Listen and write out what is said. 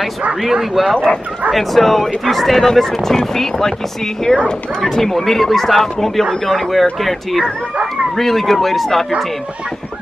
Ice really well. And so if you stand on this with 2 feet, like you see here, your team will immediately stop, won't be able to go anywhere, guaranteed. Really good way to stop your team.